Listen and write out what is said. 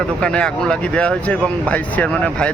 দোকানে আগুন লাগিয়ে দেওয়া হয়েছে এবং ভাইস চেয়ারম্যানের ভাইয়ের।